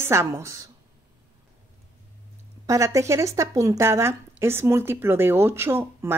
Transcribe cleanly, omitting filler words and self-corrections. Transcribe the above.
Empezamos. Para tejer esta puntada es múltiplo de 8 más.